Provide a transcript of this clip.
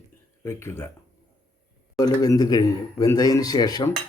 വയ്ക്കുക. അതുപോലെ വെന്ത് കഴിഞ്ഞു. വെന്തതിന് ശേഷം.